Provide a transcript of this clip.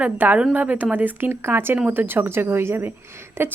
দারুণভাবে তোমাদের স্কিন কাঁচের মতো ঝকঝকে হয়ে যাবে। তা।